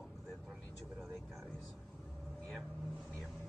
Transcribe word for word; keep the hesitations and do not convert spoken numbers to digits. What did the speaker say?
Dentro del nicho, pero de cabeza. Bien, bien.